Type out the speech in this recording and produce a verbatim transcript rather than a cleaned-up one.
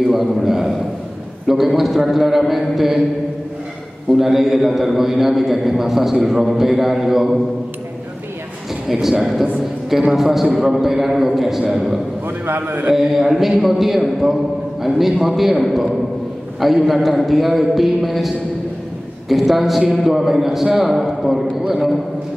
Anulado. Lo que muestra claramente una ley de la termodinámica, que es más fácil romper algo. Exacto, que es más fácil romper algo que hacerlo. Eh, al mismo tiempo, al mismo tiempo, hay una cantidad de pymes que están siendo amenazadas porque, bueno,